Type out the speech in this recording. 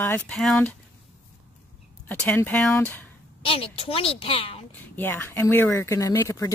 5 pound, a 10 pound, and a 20 pound. Yeah, and we were going to make a prediction.